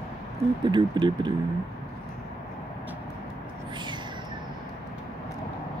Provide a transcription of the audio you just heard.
Doop-a-doop-a-doop-a-doo.